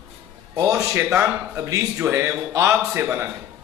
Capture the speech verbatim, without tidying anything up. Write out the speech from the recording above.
और शैतान इब्लीस जो है वो आग से बना है।